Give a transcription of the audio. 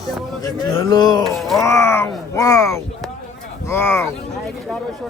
হলো wow wow wow.